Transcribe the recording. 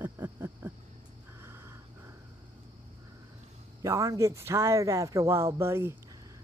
Your arm gets tired after a while, buddy.